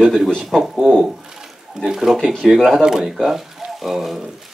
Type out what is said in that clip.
들려드리고 싶었고, 이제 그렇게 기획을 하다 보니까.